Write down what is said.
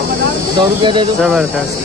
100 रुपया दे दो। ज़बरदस्त।